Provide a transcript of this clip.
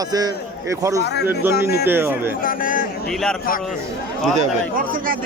আছে, এই খরচের জন্য নিতে হবে। ডিলার খরচ নিতে হবে।